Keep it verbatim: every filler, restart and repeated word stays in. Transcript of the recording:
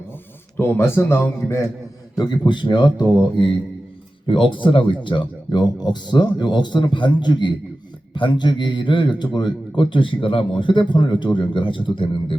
또 말씀 나온 김에 여기 보시면 또 이 여기 억스라고 있죠. 요 억스, 요 억스는 반주기, 반주기를 이쪽으로 꽂으시거나 뭐 휴대폰을 이쪽으로 연결하셔도 되는.